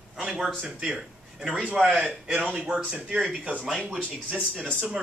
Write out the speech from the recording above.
It only works in theory. And the reason why it only works in theory because language exists in a similar